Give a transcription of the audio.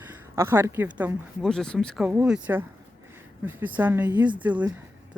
А Харків там, боже, Сумська вулиця. Ми спеціально їздили.